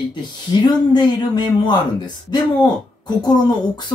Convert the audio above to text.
いて、ひるんでいる面もあるんです。でも、心の奥